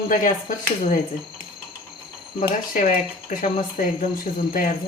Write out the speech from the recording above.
गॅसवर शिजू द्यायचे. बघा, शेवया कशा मस्त एकदम शिजून तयार झाल्या.